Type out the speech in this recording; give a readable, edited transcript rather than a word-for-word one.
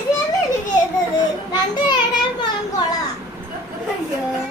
ചെയ്തത് രണ്ടുപേരുടെ മുഖം കൊളവാ. അയ്യോ.